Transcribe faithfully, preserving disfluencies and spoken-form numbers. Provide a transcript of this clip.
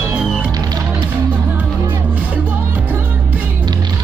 Falling behind and what could be.